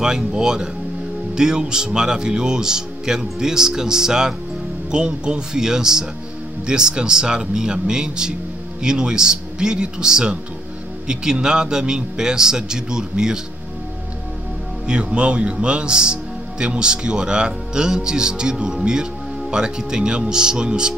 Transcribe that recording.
Vá embora. Deus maravilhoso, quero descansar com confiança, descansar minha mente e no Espírito Santo, e que nada me impeça de dormir. Irmão e irmãs, temos que orar antes de dormir para que tenhamos sonhos.